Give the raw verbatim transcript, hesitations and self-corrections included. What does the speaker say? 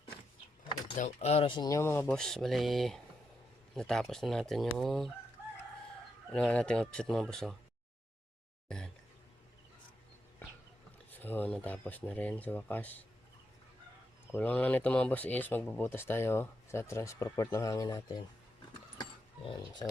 Magandang araw sa inyo, mga boss. Bali, natapos na natin yung ginawa natin offset, mga boss. Oh. Yan. So, natapos na rin sa wakas. Kulang lang nito, mga boss, is magbubutas tayo sa transfer port ng hangin natin. Yan. So,